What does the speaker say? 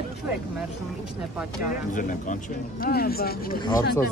Ինչու եք մերժում, ի՞նչն է պատճառը։ Ինձ էլ են կանչել։ Հարցը։